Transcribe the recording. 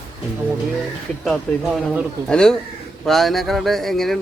നമുക്ക് കിട്ടാത്തതിന് അവനെ നിർത്തും. അനു, പ്രാവിനെ കണ്ടിട്ട് എങ്ങനെയുണ്ട്?